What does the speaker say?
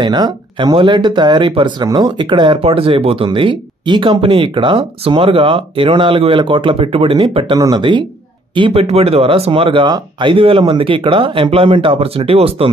అయిన అమోలెడ్ తయారీ పరిశ్రమను ఇక్కడ ఏర్పాటు చేయబోతుంది. ఈ కంపెనీ ఇక్కడ సుమారుగా 24,000 కోట్ల పెట్టుబడిని పెట్టనున్నది. ఈ పెట్టుబడి ద్వారా సుమారుగా 5,000 మందికి ఇక్కడ ఎంప్లాయ్మెంట్ ఆపర్చునిటీ వస్తుంది.